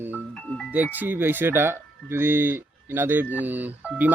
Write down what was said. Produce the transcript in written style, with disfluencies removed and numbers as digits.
দেখছি বিষয়টা, যদি এনাদের বিমা।